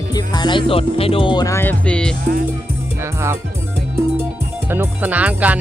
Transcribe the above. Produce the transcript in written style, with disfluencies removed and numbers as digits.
คลิปถ่ายไลฟ์สดให้ดูนะ FC นะครับ สนุกสนานกัน